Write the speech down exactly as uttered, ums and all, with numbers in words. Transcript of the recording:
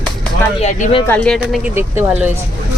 কালিয়া, ডিমের কালিয়াটা নাকি দেখতে ভালো হয়েছে।